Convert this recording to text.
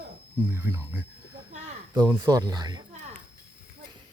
นี่พี่น้องเอ้ย แต่มันซ่อนหลาย